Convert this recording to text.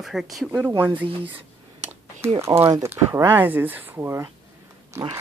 Her cute little onesies. Here are the prizes for my